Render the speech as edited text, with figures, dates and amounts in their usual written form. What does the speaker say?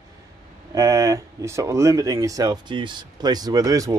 You're sort of limiting yourself to use places where there is water.